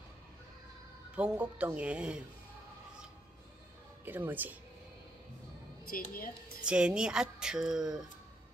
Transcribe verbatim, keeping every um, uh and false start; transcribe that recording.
봉곡동에 이름 뭐지? 제니아트. 제니아트.